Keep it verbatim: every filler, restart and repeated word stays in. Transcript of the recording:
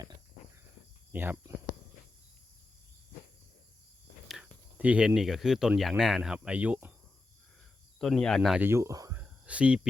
นี่ครับ ที่เห็นนี่ก็คือต้นยางนานะครับ อายุ ต้นนี้อาจน่าจะอายุ สี่ปี